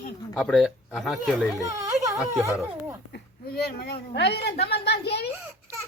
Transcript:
આપણે આ હાંકીયો લઈ લઈએ, હાંકીયો સારો છે. રવિને ધમન બાંધી આવી.